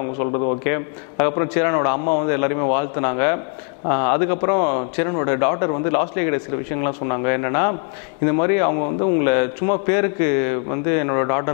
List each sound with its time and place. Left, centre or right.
0.0 s speech: left